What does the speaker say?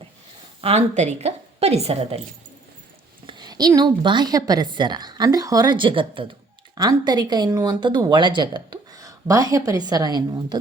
ಆಂತರಿಕ ಪರಿಸರದಲ್ಲಿ. ಇನ್ನು ಬಾಹ್ಯ ಪರಿಸರ ಅಂದರೆ ಹೊರ ಜಗತ್ತದು. ಆಂತರಿಕ ಎನ್ನುವಂಥದ್ದು ಒಳ ಜಗತ್ತು, ಬಾಹ್ಯ ಪರಿಸರ ಎನ್ನುವಂಥದ್ದು.